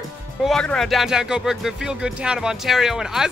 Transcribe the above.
We're walking around downtown Cobourg, the feel-good town of Ontario, and I